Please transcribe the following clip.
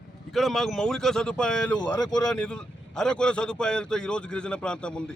ఇక్కడ మాకు మౌలిక సదుపాయాలు అరకొర సదుపాయాలతో ఈరోజు గిరిజన ప్రాంతం ఉంది.